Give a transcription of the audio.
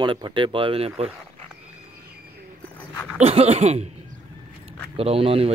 ماڑے پھٹے پائے ہوئے نے اپر۔ کرونا نی۔